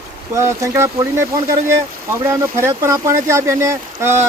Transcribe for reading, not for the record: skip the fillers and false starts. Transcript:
સંખેડા પોલીસને ફોન કર્યો છે. હવે અમે ફરિયાદ પણ આપવાના છે આ બેનને.